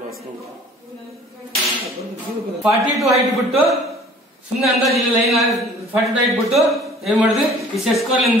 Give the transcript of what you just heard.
42 height ಬಿಟ್ಟು ಸುಮ್ಮನೆ ಅಂದಾಜು ಇಲ್ಲಿ ಲೈನ್ 42 ಹೈಟ್ ಬಿಟ್ಟು ಏನ್ ಮಾಡಿದ್ವಿ, ಈ ಸೆಟ್ ಸ್ಕ್ವೇರ್.